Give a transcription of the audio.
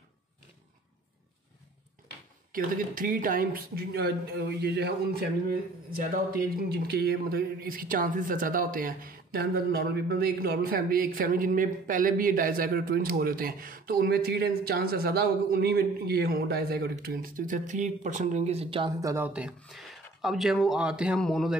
क्या होता है कि 3 टाइम्स ये जो है उन फैमिली में ज़्यादा होती है जिनके ये मतलब इसकी चांसेस ज़्यादा होते हैं then the normal people. एक नॉर्मल फैमिली, एक फैमिली जिनमें पहले भी ये डाइजाइगोटिक ट्विंस हो रहे होते हैं तो उनमें 3 टाइम्स चांस ज़्यादा होगा उन्हीं में ये हों डाइजाइगोटिक ट्विंस, तो इसे 3% इनके चांसेस ज़्यादा होते हैं। अब जो है वो आते हैं मोनोजाइगोटिक।